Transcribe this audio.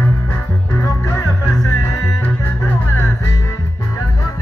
Nunca yo pensé que todo era así, que algún